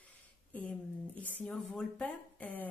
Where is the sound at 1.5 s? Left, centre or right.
Centre.